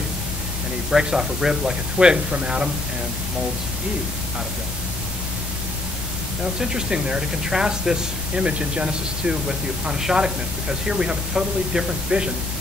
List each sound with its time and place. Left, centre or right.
0.8 s speech: centre
6.6 s speech: centre
8.5 s speech: right
9.3 s speech: centre